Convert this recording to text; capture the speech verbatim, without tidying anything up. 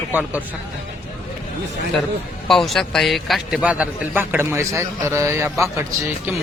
Call करू शकता. तर पाहू शकता, हे काष्टी बाजारातील भाकड म्हैस आहे. तर या भाकडची किंमत.